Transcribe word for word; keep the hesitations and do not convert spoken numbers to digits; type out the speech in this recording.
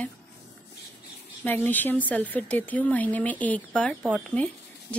Magnesium sulphate देती हूँ महीने में एक बार पॉट में।